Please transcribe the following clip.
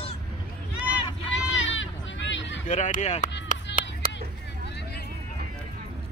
Good idea.